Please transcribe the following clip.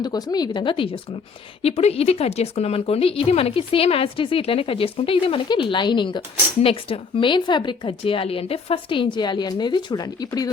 అందుకోసం ఈ విధంగా తీసేసుకున్నాం. ఇప్పుడు ఇది కట్ చేసుకున్నాం అనుకోండి, ఇది మనకి same as it is ఇట్లనే కట్ చేసుకుంటే ఇది మనకి lining. Next main fabric cut చేయాలి అంటే ఫస్ట్ ఏం చేయాలి అనేది చూడండి. ఇప్పుడు ఇది.